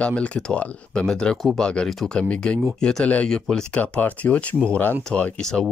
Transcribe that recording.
አመልክተዋል። በመድረኩ በአገሪቱ ከሚገኙ የተለያዩ የፖለቲካ ፓርቲዎች ምሁራን፣ ታዋቂ ሰዎች